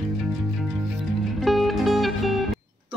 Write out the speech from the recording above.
तो।